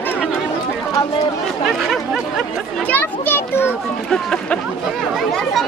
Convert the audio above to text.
Čo ste tu?